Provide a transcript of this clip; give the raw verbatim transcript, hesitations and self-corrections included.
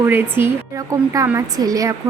করেছি। এরকমটা আমার ছেলে এখন।